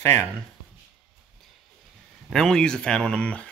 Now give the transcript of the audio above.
Fan. And I only use a fan when I'm